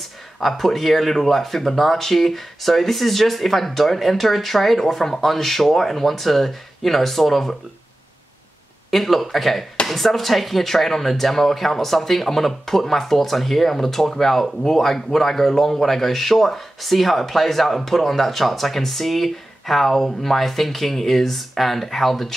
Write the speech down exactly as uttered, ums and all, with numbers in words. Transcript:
I put here a little like Fibonacci. So this is just if I don't enter a trade or if I'm unsure and want to, you know, sort of, in, look, okay, instead of taking a trade on a demo account or something, I'm gonna put my thoughts on here. I'm gonna talk about will I, would I go long, would I go short, see how it plays out and put it on that chart so I can see how my thinking is and how the